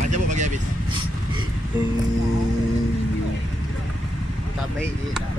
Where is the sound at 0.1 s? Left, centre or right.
Right.